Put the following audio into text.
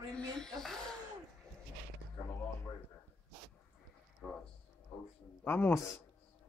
Vamos.